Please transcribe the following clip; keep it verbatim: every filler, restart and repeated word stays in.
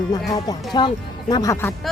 นะคะจากช่องนภาพัฒน์